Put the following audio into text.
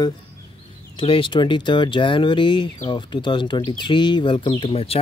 Today is 23rd January of 2023. Welcome to my channel.